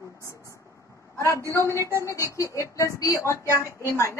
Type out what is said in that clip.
√6। और आप डिनोमिनेटर में देखिए a plus B और क्या है a minus.